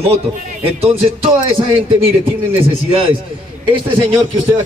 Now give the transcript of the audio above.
Moto. Entonces toda esa gente, mire, tiene necesidades. Este señor que usted